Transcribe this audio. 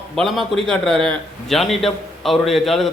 பலமாக குறிக்காட்டுறாரு. Johnny Depp அவருடைய ஜாதகத்தை.